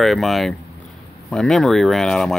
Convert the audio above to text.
My memory ran out on my